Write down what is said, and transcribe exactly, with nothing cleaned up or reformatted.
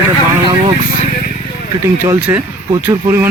Bangla box fitting চলছে প্রচুর পরিমাণে।